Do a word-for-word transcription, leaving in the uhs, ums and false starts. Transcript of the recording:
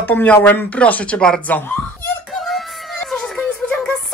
Zapomniałem, proszę cię bardzo. Wielkanocny! Troszeczkę niespodzianka.